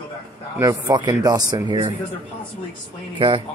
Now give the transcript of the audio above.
No fucking dust in here. Okay?